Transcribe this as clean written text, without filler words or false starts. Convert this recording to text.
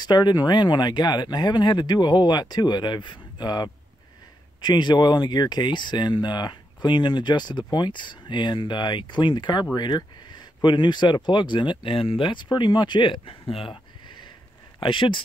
Started and ran when I got it, and I haven't had to do a whole lot to it. I've changed the oil in the gearcase and cleaned and adjusted the points, and I cleaned the carburetor, put a new set of plugs in it, and that's pretty much it. I should